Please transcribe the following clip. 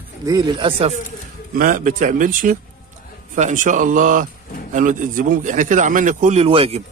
دي للأسف ما بتعملش، فان شاء الله الزبون إحنا كده عملنا كل الواجب.